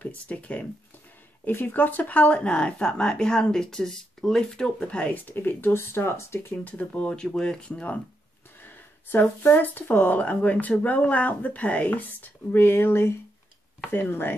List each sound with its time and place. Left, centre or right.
0.0 s speech: left
1.4 s speech: left
5.3 s speech: left
6.5 s speech: left
8.6 s speech: left
12.5 s speech: left